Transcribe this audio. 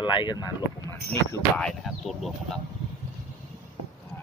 ไลด์กันมาหลบออกมา นี่คือ Y นะครับ ตัวรวมของเรา